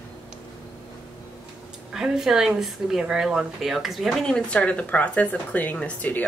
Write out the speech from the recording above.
I have a feeling this is gonna be a very long video because we haven't even started the process of cleaning the studio.